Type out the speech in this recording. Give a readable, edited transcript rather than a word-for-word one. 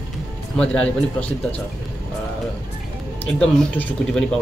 मदिराले पनि प्रसिद्ध छ। एकदम मिठो सुकुटी पनि।